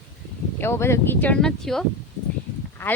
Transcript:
એવો બધો કીચડ નથી થયો.